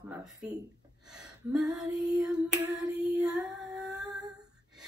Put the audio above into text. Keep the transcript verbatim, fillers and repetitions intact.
My feet. Maria, Maria.